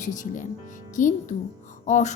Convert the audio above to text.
ছিলেন, কিন্তু।